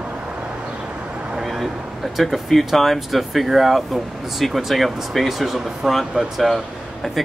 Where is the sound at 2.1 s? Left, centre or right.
Centre.